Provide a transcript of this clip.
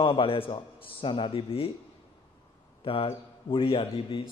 ကဘာလဲဆိုတော့ သန္တာတိပတိ ဒါဝိရိယတိပတိ။